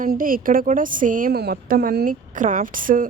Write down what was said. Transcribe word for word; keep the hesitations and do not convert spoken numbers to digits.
అంటే ఇక్కడ కూడా సేమ్ మొత్తం అన్ని క్రాఫ్ట్స్.